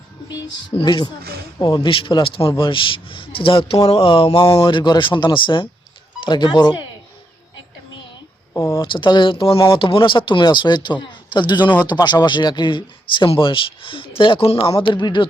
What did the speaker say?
20। 20 plus হবে। ও, 20 plus তোমার বয়স। তো যাই হোক, তোমার মামা মামির ঘরে সন্তান আছে? তারা কি বড়? আছে, একটা মেয়ে। ও আচ্ছা, তাহলে তোমার মামা তো বোন আছে আর তুমি আছো, এই তো। তাহলে দুজনে হয়তো পাশাপাশি একই সেম বয়স। তো এখন আমাদের ভিডিও।